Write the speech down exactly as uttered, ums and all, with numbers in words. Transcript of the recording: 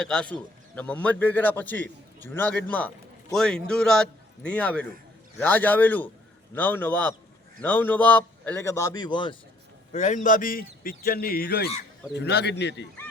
કાસુ ને મોહમ્મદ બેગડા પછી જુનાગઢમાં કોઈ હિન્દુ રાજ નહીં આવેલું. રાજ આવેલું નવ નવાબ. નવ નવાબ એટલે કે બાબી વંશ. પ્રવીણ બાબી પિક્ચરની હિરોઈન જુનાગઢની હતી.